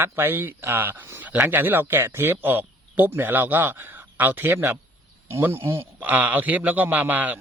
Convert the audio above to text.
ไว้ หลังจากที่เราแกะเทปออกปุ๊บเนี่ยเราก็เอาเทปเนี่ย มันเอาเทปแล้วก็มา